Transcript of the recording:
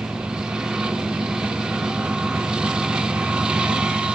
(no speech)